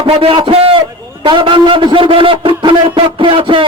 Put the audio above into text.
পদে আছে, তারা বাংলাদেশের গণ অভ্যুত্থানের পক্ষে আছে।